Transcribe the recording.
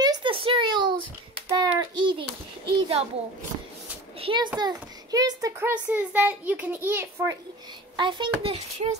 Here's the cereals that are eatable. Here's the crusts that you can eat for. I think here's.